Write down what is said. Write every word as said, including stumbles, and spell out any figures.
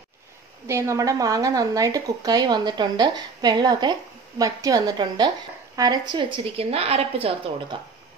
ഇതേ നമ്മുടെ മാങ്ങ നന്നായിട്ട് കുക്കായി വന്നിട്ടുണ്ട്. വെള്ളമൊക്കെ വറ്റി വന്നിട്ടുണ്ട്. അരച്ച് വെച്ചിരിക്കുന്ന അരപ്പ് ചേർത്ത് കൊടുക്കാം.